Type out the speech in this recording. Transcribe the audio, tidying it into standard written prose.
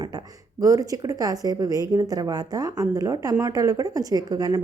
గోరుచిక్కుడు కాసేపు వేగిన తర్వాత అందులో టమాటాలు కూడా కొంచెం ఎక్కువగానే.